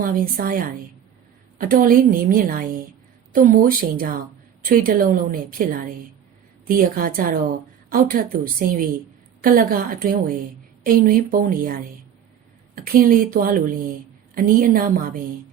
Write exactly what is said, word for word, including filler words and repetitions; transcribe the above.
မှာပင်စားရတယ်။အတော်လေးနေမြင့်လာရင်သွတ်မိုးရှိန်ကြောင့်ချွေးတလုံးလုံးနဲ့ဖြစ်လာတယ်။ဒီအခါကျတော့အောက်ထပ်သို့ဆင်း၍ကလကာအတွင်းဝယ်အိမ်တွင်ပုန်းနေရတယ်။အခင်းလေးသွားလိုလျှင်အနီးအနားမှာပင်။